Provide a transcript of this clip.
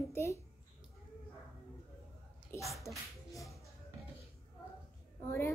Listo. Ahora.